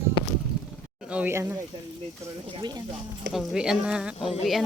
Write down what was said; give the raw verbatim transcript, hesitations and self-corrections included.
Uwian na. Uwi na. Uwian na. Uwian.